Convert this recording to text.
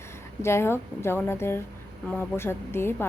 যাই হোক, জগন্নাথের মহাপ্রসাদ দিয়ে।